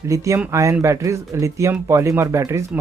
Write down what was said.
Lithium ion batteries, lithium polymer batteries.